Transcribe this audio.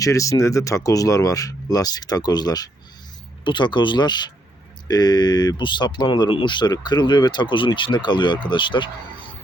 İçerisinde de takozlar var. Lastik takozlar. Bu takozlar bu saplamaların uçları kırılıyor ve takozun içinde kalıyor arkadaşlar.